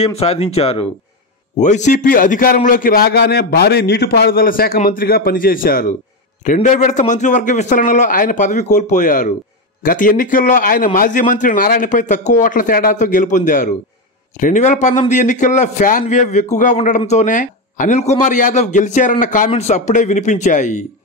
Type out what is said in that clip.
సాధించారు. వైసీపీ అధికారంలోకి రాగానే భారీ నీటిపారుదల శాఖ మంత్రిగా పనిచేశారు. రెండో విడత మంత్రివర్గ విస్తరణలో ఆయన పదవి కోల్పోయారు. గత ఎన్నికల్లో ఆయన మాజీ మంత్రి నారాయణపై తక్కువ ఓట్ల తేడాతో గెలుపొందారు. 2019 ఎన్నికల్లో ఫ్యాన్ వేవ్ ఎక్కువగా ఉండడంతోనే అనిల్ కుమార్ యాదవ్ గెలిచారన్న కామెంట్స్ అప్పుడే వినిపించాయి.